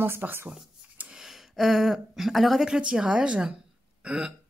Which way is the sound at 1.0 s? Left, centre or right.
Centre.